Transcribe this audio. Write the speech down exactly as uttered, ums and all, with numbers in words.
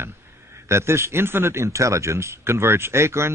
That this infinite intelligence converts acorns